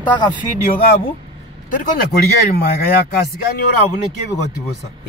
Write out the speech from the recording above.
Taka video gabu tori konya korigereria maega ya kasi gani orabuneke ebigoti bosa.